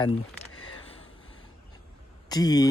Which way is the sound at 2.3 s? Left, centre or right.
Centre.